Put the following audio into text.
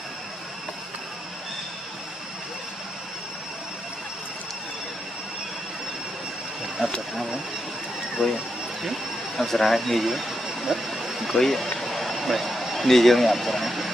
អប្សរាបងអង្គុយអប្សរាគ្នាយើងអង្គុយបាទគ្នាយើងអប្សរា។